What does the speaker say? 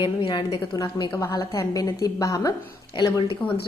විනාඩි දෙක තුනක් මේක වහලා තැම්බෙන්න තිබ්බහම එළවලු ටික හොඳට.